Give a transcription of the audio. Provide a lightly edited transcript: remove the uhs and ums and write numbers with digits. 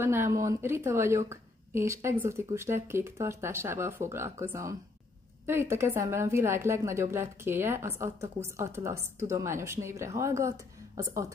Csatornámon Rita vagyok, és egzotikus lepkék tartásával foglalkozom. Ő itt a kezemben a világ legnagyobb lepkéje, az Attacus atlas tudományos névre hallgat, az